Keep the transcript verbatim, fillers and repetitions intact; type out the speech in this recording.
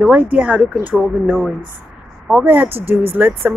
No idea how to control the noise. All they had to do is let some.